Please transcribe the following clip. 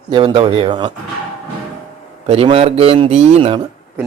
ജവന്തവയാണ്. പരിമാർഗയന്തി എന്നാണ്.